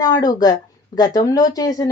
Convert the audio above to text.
నాడు గతంలో చేసిన.